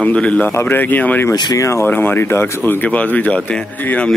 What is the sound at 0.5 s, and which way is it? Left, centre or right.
Speech, left.